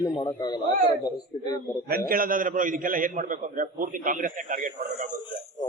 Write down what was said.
ಮಾಡಕ್ಕಾಗಲ್ಲ, ಆ ತರ ಪರಿಸ್ಥಿತಿ ಬರುತ್ತೆ. ನನ್ ಕೇಳೋದಾದ್ರೆ ಬ್ರೋ, ಇದಕ್ಕೆಲ್ಲ ಏನ್ ಮಾಡ್ಬೇಕು ಅಂದ್ರೆ ಪೂರ್ತಿ ಕಾಂಗ್ರೆಸ್ ಟಾರ್ಗೆಟ್ ಮಾಡ್ಬೇಕಾಗುತ್ತೆ.